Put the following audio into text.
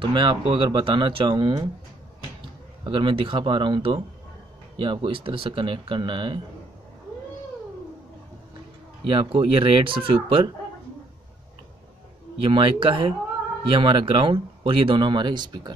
तो मैं आपको अगर बताना चाहूँ, अगर मैं दिखा पा रहा हूँ तो ये आपको इस तरह से कनेक्ट करना है। ये आपको ये रेड सबसे ऊपर, ये माइक का है, ये हमारा ग्राउंड और ये दोनों हमारे स्पीकर।